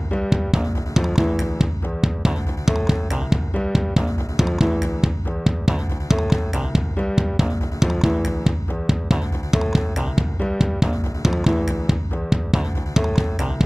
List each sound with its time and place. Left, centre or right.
0.3 s music: centre